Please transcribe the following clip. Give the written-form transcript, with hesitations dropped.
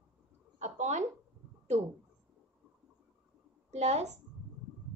upon 2 plus.